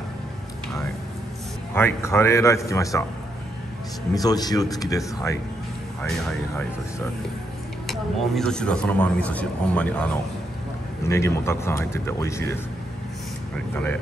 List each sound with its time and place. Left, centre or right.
1.7 s speech: centre
4.1 s speech: centre
7.8 s speech: centre